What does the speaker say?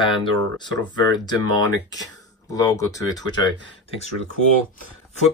Hand or sort of very demonic logo to it, which I think is really cool. Foot.